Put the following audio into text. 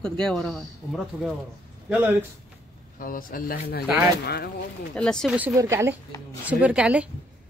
كنت جاية وراها. ومراته جاية وراه. يلا يا ريكسو. خلاص قال لها أنا جاي معاهم. يلا سيبه سيبه يرجع ليه، سيبه يرجع ليه.